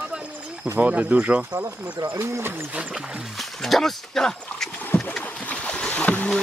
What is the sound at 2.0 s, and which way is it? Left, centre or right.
Speech, right.